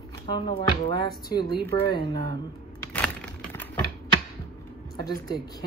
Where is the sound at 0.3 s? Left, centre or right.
Centre.